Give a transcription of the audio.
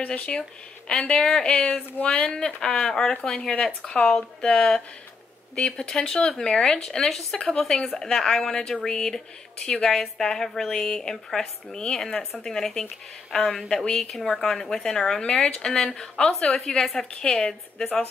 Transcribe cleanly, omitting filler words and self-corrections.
Issue. And there is one article in here that's called the Potential of Marriage. And there's just a couple things that I wanted to read to you guys that have really impressed me, and that's something that I think that we can work on within our own marriage. And then also, if you guys have kids, this also